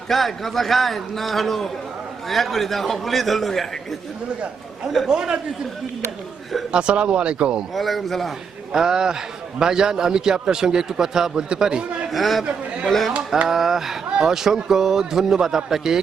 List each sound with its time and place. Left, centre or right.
0.1 s a man's voice: centre
5.0 s speech: centre
6.7 s speech: right
7.8 s a man's voice: centre
8.7 s speech: centre
12.1 s a man's voice: centre
13.5 s speech: centre